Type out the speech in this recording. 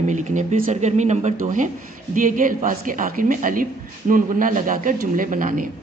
में लिखने। फिर सरगर्मी नंबर 2 है, दिए गए अल्फाज के आखिर में अलिफ नून गुन्ना लगाकर जुमले बनाने।